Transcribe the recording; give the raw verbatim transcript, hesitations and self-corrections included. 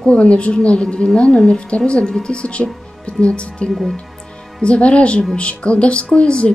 Опубликованный в журнале «Двина» номер второй за две тысячи пятнадцатый год. Завораживающий колдовской язык.